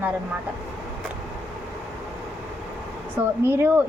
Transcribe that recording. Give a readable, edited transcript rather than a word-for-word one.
అనమాట. సో మీరు